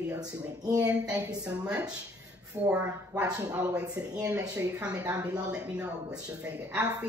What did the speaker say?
Video to an end. Thank you so much for watching all the way to the end. Make sure you comment down below. Let me know what's your favorite outfit.